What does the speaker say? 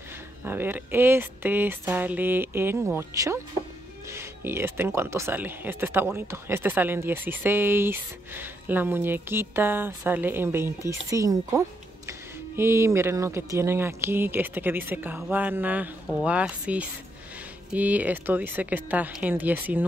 A ver, este sale en 8. ¿Y este en cuánto sale? Este está bonito. Este sale en 16. La muñequita sale en 25. Y miren lo que tienen aquí. Este que dice cabana, oasis. Y esto dice que está en 19.